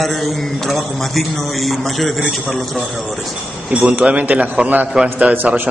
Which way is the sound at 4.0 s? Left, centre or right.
Right.